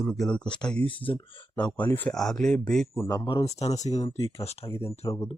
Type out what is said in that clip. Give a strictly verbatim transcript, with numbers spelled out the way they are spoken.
ಗೆಲ್ಲೋದು ಕಷ್ಟ. ಈ ಸೀಸನ್ ನಾವು ಕ್ವಾಲಿಫೈ ಆಗಲೇಬೇಕು. ನಂಬರ್ ಒನ್ ಸ್ಥಾನ ಸಿಗೋದಂತೂ ಈಗ ಕಷ್ಟ ಆಗಿದೆ ಅಂತ ಹೇಳ್ಬೋದು.